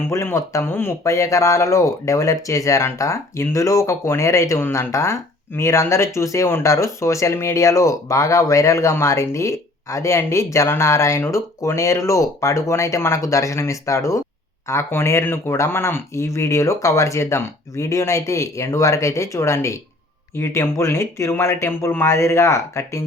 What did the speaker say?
టెంపుల్ని మొత్తము 30 ఎకరాలలో డెవలప్ చేశారంట. ఇందులో ఒక కోనేరు అయితే ఉందంట. మీరందరూ చూసే ఉంటారు, సోషల్ మీడియాలో బాగా వైరల్గా మారింది. అదే అండి, జలనారాయణుడు కోనేరులో పడుకొనైతే మనకు దర్శనమిస్తాడు. ఆ కోనేరును కూడా మనం ఈ వీడియోలో కవర్ చేద్దాం. వీడియోనైతే ఎండ్ వరకు అయితే చూడండి. ఈ టెంపుల్ని తిరుమల టెంపుల్ మాదిరిగా.